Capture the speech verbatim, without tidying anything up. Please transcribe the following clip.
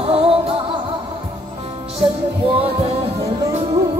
吗？生活的路。